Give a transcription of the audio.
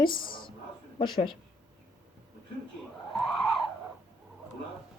Boş ver.